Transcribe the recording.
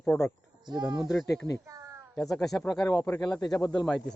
Product म्हणजे Dhanvantari technique याचा कशा प्रकारे वापर केला त्याच्याबद्दल माहिती.